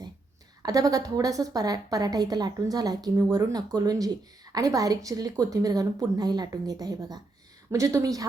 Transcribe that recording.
आता बघा थोडासाच पराठा इथं लाटून झाला की मी वरून ना कलोंजी आणि बारीक चिरली कोथिंबीर घालून पुन्हाही लाटून घेत आहे बघा. म्हणजे तुम्ही ह्या